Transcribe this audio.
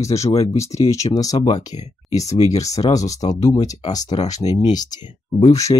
Заживает быстрее, чем на собаке, и Свегер сразу стал думать о страшной мести. Бывший